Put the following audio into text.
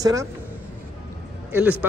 Será el espacio.